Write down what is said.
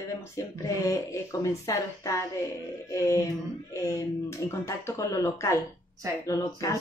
Debemos siempre comenzar a estar en contacto con lo local. Lo local.